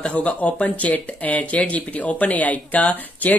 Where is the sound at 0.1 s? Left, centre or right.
Left.